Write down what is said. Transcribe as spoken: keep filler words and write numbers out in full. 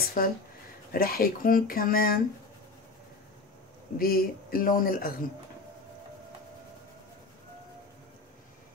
أسفل رح يكون كمان باللون الأغمق.